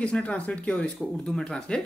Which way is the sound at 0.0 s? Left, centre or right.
Left.